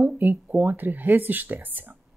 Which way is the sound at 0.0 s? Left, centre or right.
Right.